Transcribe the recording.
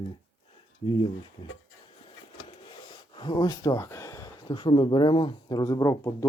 Віялочки. Ось так. То що ми беремо? Розібрав поддон.